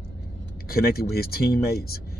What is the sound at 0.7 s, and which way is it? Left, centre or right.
Speech, left.